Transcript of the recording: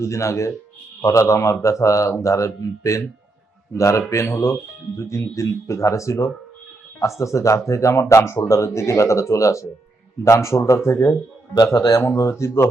দুদিন আগে হঠাৎ আমার ব্যথা, ঘাড়ে পেন হলো, 2-3 দিন ঘাড়ে ছিল। আস্তে আস্তে ঘাড় থেকে আমার ডান শোল্ডারের দিকে ব্যথাটা চলে আসে। ডান শোল্ডার থেকে ব্যথাটা এমনভাবে তীব্র।